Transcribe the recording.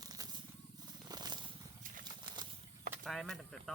ไปมาตั้งแต่ต